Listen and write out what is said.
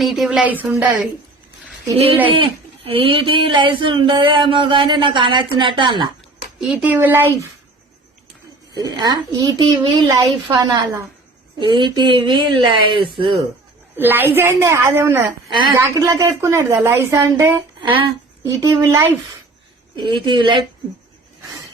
ETV life ఉండదు. ETV life. ETV life ఉండదేమో గానీ నాకు అనొచ్చినట్టు అన్న. ETV life. ఆ? ఈటీవీ లైఫ్ అనాలా. ETV life. లైస్ అయింది అదేమన్నా? ఆ? జాకెట్ లా చేసుకున్నాడు కదా లైస్ అంటే. ఆ? ETV life. ETV life.